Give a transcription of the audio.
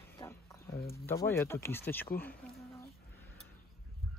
Так. Давай эту кисточку.